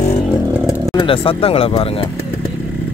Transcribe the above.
இந்த சத்தங்களை பாருங்கள்.